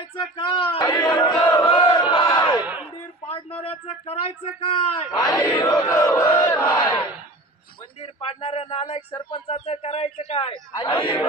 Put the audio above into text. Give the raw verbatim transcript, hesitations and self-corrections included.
काय? मंदिर पाडणाऱ्याचं करायचं काय? मंदिर पाडणाऱ्या नालायक सरपंचाचं करायचं काय?